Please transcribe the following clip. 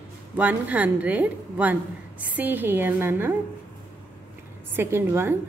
101. See here, Nana. Second one.